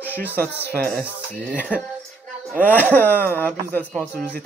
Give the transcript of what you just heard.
Je suis satisfait, esti. En plus d'être sponsorisé.